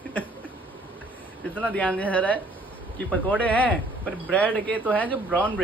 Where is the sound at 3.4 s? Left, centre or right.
Centre.